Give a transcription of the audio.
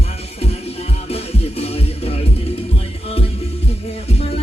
ทางสายตาไม่ปล่อยรอยยิ้มอ่อยๆแอบมา